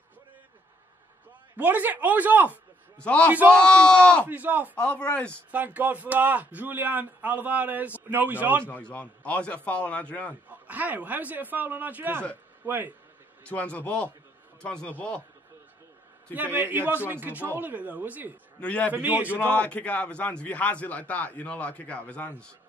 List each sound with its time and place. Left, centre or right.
1.6 s a man's voice: right
3.0 s a man's voice: centre
4.3 s a man's voice: right
4.7 s a man's voice: centre
5.5 s a man's voice: centre
8.6 s a man's voice: centre
10.5 s a man's voice: right
13.5 s a man's voice: centre
16.3 s a man's voice: right
18.6 s a man's voice: centre
18.9 s a man's voice: right
19.2 s a man's voice: left